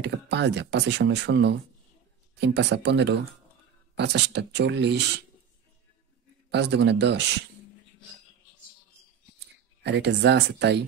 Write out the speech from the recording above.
এটাকে 5 দেওয়া, 5 0 0, 3 5 15, 5 8 40, 5 দুগুণে 10, আর এটা যা আছে তাই।